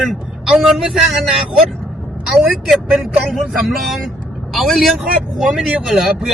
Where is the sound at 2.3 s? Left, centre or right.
Centre.